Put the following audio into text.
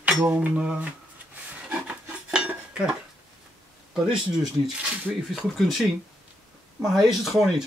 Dan, kijk, dat is hij dus niet. Ik weet niet of je het goed kunt zien, maar hij is het gewoon niet.